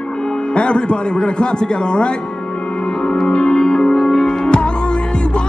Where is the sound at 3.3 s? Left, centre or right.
Left.